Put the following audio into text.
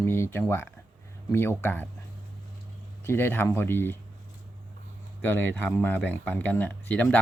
มีจังหวะ มีโอกาส ที่ได้ทำพอดี ก็เลยทำมาแบ่งปันกันน่ะสีดำๆ